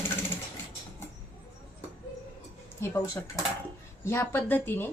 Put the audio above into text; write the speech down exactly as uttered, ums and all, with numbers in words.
हे पाहू शकता, ह्या पद्धतीने.